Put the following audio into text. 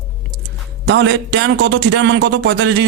তাহলে ট্যান কত, থিটার মান কত? 45 ডিগ্রি।